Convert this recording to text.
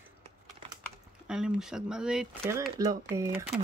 אין לי מושג מה זה, לא, איך קוראים?